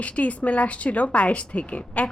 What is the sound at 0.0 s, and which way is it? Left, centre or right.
A woman's voice, left.